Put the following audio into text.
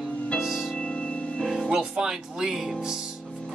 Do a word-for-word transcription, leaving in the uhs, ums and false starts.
We'll find leaves of